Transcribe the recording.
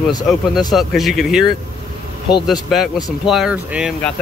Was open this up because you could hear it, pulled this back with some pliers, and got